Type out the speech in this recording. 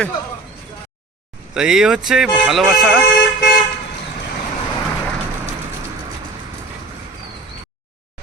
তো এই হচ্ছে ভালোবাসা।